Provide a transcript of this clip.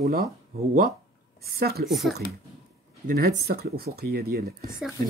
هو الساق الأفقية. إذا هاد الساق الأفقية ديال.